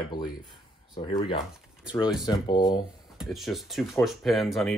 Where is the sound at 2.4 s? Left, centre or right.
Centre.